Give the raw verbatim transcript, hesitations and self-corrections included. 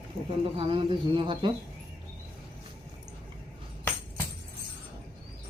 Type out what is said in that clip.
প্রচণ্ড ঘামের মধ্যে ঝিঙে ভাতে।